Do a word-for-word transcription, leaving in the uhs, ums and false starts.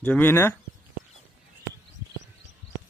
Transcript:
जमीन है।